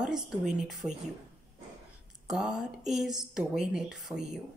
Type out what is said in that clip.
Is doing it for you. God is doing it for you.